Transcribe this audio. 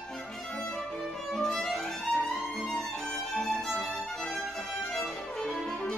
(no speech)